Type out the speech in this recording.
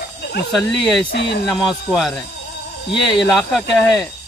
मुसल्ली ऐसी नमाज को आ रहे हैं। ये इलाका क्या है?